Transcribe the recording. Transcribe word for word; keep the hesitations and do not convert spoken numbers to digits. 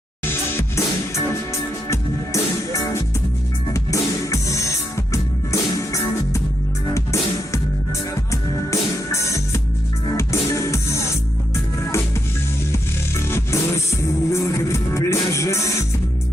Босоногий по пляжам.